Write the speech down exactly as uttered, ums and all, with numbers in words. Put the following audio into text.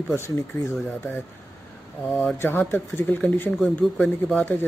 Percent increase हो जाता है। और जहाँ तक फिजिकल कंडीशन को इम्प्रूव करने की बात है।